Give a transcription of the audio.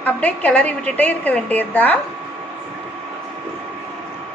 அப்படியே கிளறி விட்டுட்டே இருக்க வேண்டியது தான்.